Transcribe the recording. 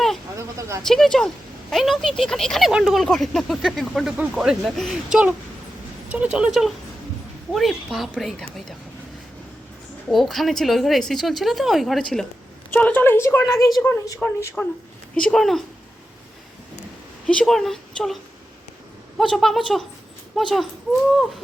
ঠিক আছে চল। এই নৌকি এখানে এখানে গন্ডগোল করে না, এখানে গন্ডগোল করে না। চলো চলো চলো চলো। ওরে বাপরে, এই দেখো এই দেখো, ওখানে ছিল, ওই ঘরে এসি চলছিল তো, ওই ঘরে ছিল। চলো চলো, হিসি করে না আগে, হিসি করে না, হিসি করে না, হিসি করে না, হিসি করে না, হিসি করে না। চলো, মোচো পা মোচো মোচো। উ।